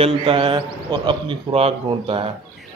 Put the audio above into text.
खेलता है और अपनी खुराक ढूंढता है।